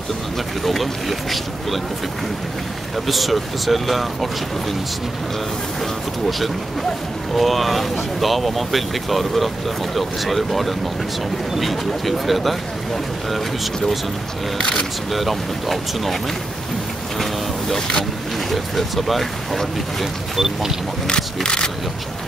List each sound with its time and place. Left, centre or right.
0.7 s speech: centre
3.1 s speech: centre
7.3 s speech: centre
15.1 s speech: centre
17.7 s speech: centre
18.5 s speech: centre
20.3 s speech: centre
21.4 s speech: left